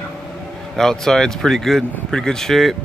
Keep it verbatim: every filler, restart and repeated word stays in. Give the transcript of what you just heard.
Outside's pretty good, pretty good shape.